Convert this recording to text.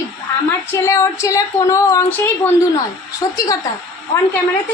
আমার ছেলে ওর ছেলে কোনো অংশেই বন্ধু নয়, সত্যি কথা, অন ক্যামেরাতে।